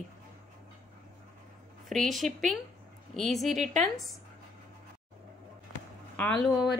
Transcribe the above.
Free shipping, easy returns, all over.